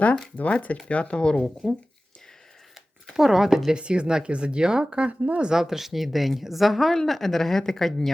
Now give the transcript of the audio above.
25 року. Поради для всіх знаків зодіака на завтрашній день. Загальна енергетика дня.